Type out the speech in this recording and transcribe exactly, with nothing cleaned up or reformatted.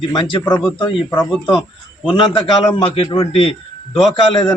ఇది మంచి ప్రభుత్వం. ఈ ప్రభుత్వం ఉన్నంతకాలం మాకు ఎటువంటి డోకా లేదని.